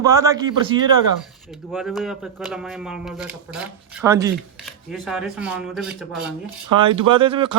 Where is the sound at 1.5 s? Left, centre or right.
Centre.